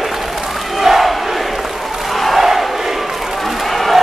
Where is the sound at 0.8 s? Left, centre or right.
Centre.